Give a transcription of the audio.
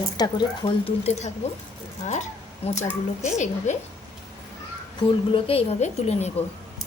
একটা করে খোল তুলতে থাকবো আর মোচাগুলোকে এইভাবে, ফুলগুলোকে এইভাবে তুলে নেব।